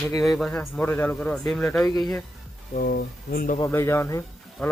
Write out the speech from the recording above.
નીકળી ગઈ પાછા મોટર ચાલુ કરવા. ડીમ લાઇટ આવી ગઈ છે, તો હું ને બાપા બે જવાનું છે. હાલો.